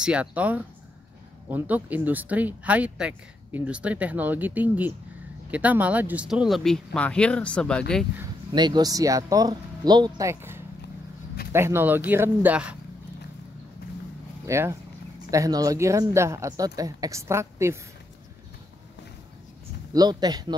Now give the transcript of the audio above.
Negosiator untuk industri high tech, industri teknologi tinggi. Kita malah justru lebih mahir sebagai negosiator low tech, teknologi rendah, ya, teknologi rendah atau ekstraktif, low.